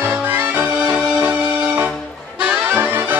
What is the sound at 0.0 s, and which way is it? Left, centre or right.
Music, right.